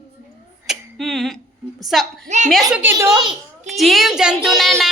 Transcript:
મેં શું કીધું? જીવ જંતુના.